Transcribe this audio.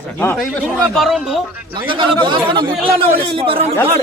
ನಿಂಗ ಬರೋಂಡು.